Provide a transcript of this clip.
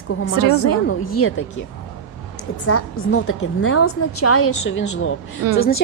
Серйозно? Магазину є такі. І це знов таки не означає, що він жлоб. Це означає,